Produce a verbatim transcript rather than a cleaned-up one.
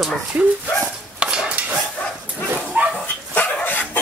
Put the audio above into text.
Manque une.